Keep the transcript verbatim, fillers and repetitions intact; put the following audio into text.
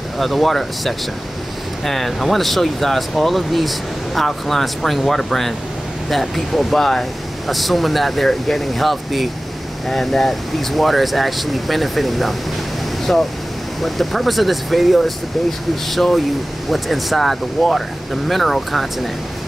Uh, the water section. And I want to show you guys all of these alkaline spring water brand that people buy, assuming that they're getting healthy and that these water is actually benefiting them. So what the purpose of this video is to basically show you what's inside the water, the mineral content.